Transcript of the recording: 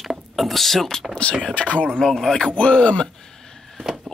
And the silt, so you have to crawl along like a worm.